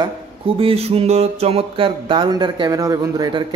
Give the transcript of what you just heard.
খুবই সুন্দর চমৎকার দারুণ এটার ক্যামেরা হবে বন্ধুরা। এটার।